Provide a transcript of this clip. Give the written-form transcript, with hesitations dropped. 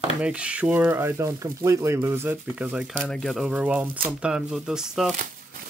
Make sure I don't completely lose it because I kind of get overwhelmed sometimes with this stuff.